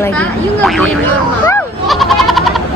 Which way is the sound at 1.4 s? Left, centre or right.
Centre.